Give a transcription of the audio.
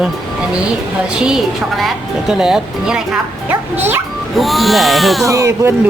อันนี้เฮอร์ชี่ช็อกโกแลต ช็อกโกแลต อันนี้อะไรครับ ลูกเดียว ไหนเฮอร์ชี่เพื่อนดู